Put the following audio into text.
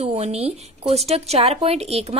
ધાતુઓની કોષ્ટક 4.1માં.